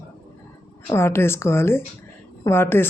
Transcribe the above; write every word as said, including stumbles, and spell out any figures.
Water వేసుకోవాలి. Water.